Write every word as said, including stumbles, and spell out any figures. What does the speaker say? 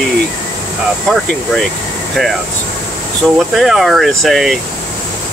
The uh, parking brake pads. So what they are is a